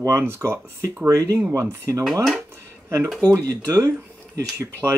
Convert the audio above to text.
One's got thick reeding, one thinner one, and all you do is you